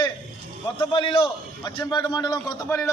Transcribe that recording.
కొత్తపల్లిలో, అచ్చంపేట మండలం కొత్తపల్లిలో.